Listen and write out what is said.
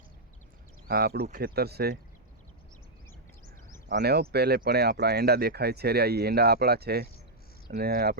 આ આપણું ખેતર છે અને પહેલે પણ આપણા એંડા દેખાય છે, એ એંડા આપણા છે. અને આપણે.